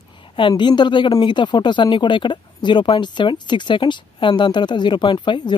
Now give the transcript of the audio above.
and దీని తర్వాత ఇక్కడ మిగతా ఫొటోస్ అన్నీ కూడా ఇక్కడ 0.76 సెకండ్స్ అండ్ దాని తర్వాత 0.5,